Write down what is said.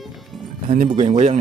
Nah, ini bergoyang-goyang.